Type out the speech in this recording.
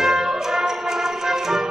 (no speech)